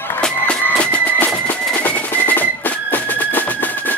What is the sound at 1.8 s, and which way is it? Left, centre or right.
Music, left.